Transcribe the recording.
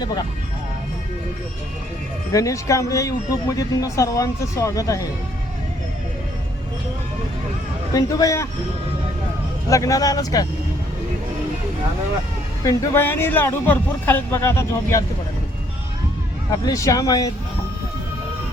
बघा, गणेश कांबळे युट्यूब मध्ये तुम्हा सर्वांचं स्वागत आहे. पिंटू भैया, लग्नाला आलाच काय? पिंटू भैयानी लाडू भरपूर खालेत बघा. आता झोप घ्याल ते बघा. आपले श्याम आहेत.